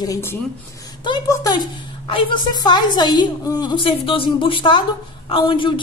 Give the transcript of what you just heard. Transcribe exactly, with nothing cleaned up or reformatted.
Direitinho. Então é importante. Aí você faz aí um, um servidorzinho boostado, aonde o